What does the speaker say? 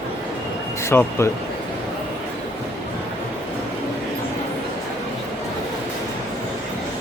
Shop.